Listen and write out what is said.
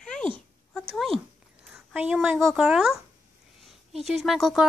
Hi, what doing? Are you my good girl? You just my good girl?